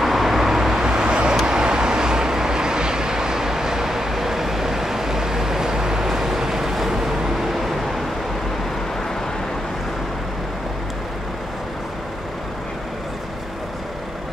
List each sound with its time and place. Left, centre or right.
0.0 s vehicle: centre
0.8 s vehicle: right; by 8.0 s centre